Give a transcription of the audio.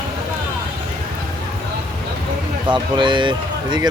তারপরে এদিকে।